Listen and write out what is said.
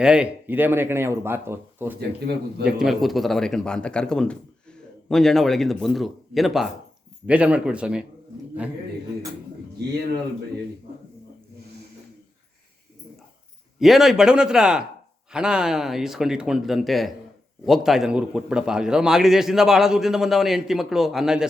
ಏಯ್, ಇದೇ ಮನೆ ಕಣೆ ಅವರು, ಬಾ ತೋರಿಸ್ತೀನಿ. ಜಗತಿ ಮೇಲೆ ಕೂತ್ಕೋತಾರೆ ಅವ್ರ ಕಣ್ ಬಾ ಅಂತ ಕರ್ಕೊಬಂದರು. ಮಂಜಣ್ಣ ಒಳಗಿಂದ ಬಂದರು. ಏನಪ್ಪ, ಬೇಜಾರು ಮಾಡ್ಕೊಬೇಡಿ ಸ್ವಾಮಿ. ಏನು ಅಲ್ಲ ಬಿಡಿ, ಹೇಳಿ. ಏನೋ ಈ ಬಡವನ ಹತ್ರ ಹಣ ಇಸ್ಕೊಂಡು ಇಟ್ಕೊಂಡಿದ್ದಂತೆ ಹೋಗ್ತಾ ಇದ್ದಾನೆ ಊರು, ಕೊಟ್ಬಿಡಪ್ಪ. ಮಾಗಡಿ ದೇಶದಿಂದ ಬಹಳ ದೂರದಿಂದ ಬಂದವನೇ, ಹೆಂಡ್ತಿ ಮಕ್ಕಳು ಅನ್ನ ಇಲ್ಲದೆ.